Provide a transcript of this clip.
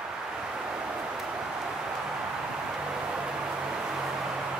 (no speech)